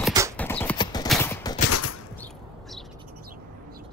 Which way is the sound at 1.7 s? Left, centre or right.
Left.